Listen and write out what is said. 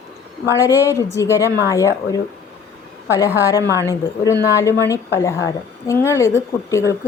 വളരെ രുചികരമായ ഒരു പലഹാരമാണിത്, ഒരു 4 മണി പലഹാരം. നിങ്ങളിത് കുട്ടികൾക്ക്.